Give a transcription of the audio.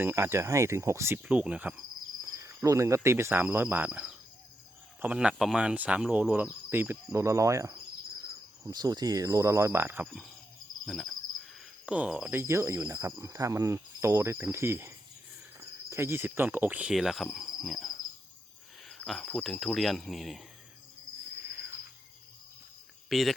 หนึ่งอาจจะให้ถึง60ลูกนะครับ ลูกหนึ่งก็ตีไป300 บาท เพราะมันหนักประมาณ3 โลโลละตีไปโลละ100อ่ะ ผมสู้ที่โลละ100 บาทครับ นั่นนะ ก็ได้เยอะอยู่นะครับ ถ้ามันโตได้เต็มที่ แค่20ต้นก็โอเคแล้วครับ เนี่ย อ่ะพูดถึงทุเรียนนี่ ปี